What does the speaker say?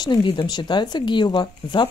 Видом считается гилва.